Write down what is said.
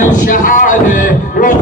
الشهادة.